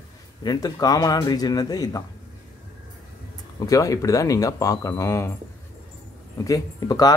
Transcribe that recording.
ரெண்டுத்துக்கும் காமனான ரீஜன் என்னது? இதுதான். ஓகேவா? இப்படி தான் நீங்கள் பார்க்கணும். ஓகே, இப்போ.